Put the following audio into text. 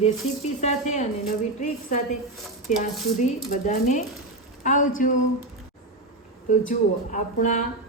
Recipe સાથે અને નવી ટ્રીક સાથે. ત્યાં સુધી બધાને આવજો. તો જુઓ, આપણા.